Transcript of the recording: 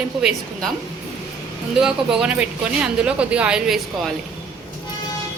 తాలింపు వేసుకుందాం. ముందుగా ఒక బొగన పెట్టుకొని అందులో కొద్దిగా ఆయిల్ వేసుకోవాలి.